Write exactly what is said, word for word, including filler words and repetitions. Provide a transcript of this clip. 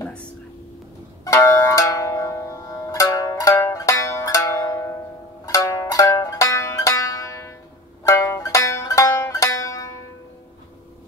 ます。